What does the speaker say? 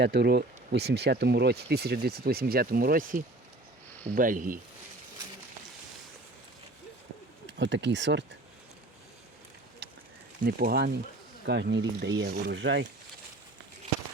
80 році, 1980 році у Бельгії. Отакий сорт. Непоганий, кожен рік дає урожай.